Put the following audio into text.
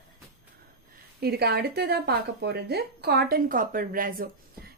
இதுக்கு அடுத்ததாக பார்க்க போகிறது cotton copper brasso.